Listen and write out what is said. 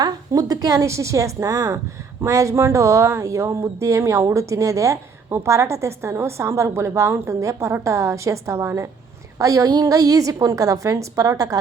ముద్దుకే అనేసి చేసిన. మా యజమానుడు అయ్యో ముద్దు ఏమి అవుడు తినేదే, పరోటా తెస్తాను, సాంబార్ భలే బాగుంటుంది, పరోటా చేస్తావా అని. అయ్యో ఇంకా ఈజీ పని కదా ఫ్రెండ్స్ పరోటా.